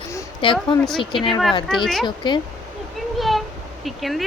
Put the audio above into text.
দেখো আমি চিকেন আর ভাত দিয়েছি ওকে। চিকেন।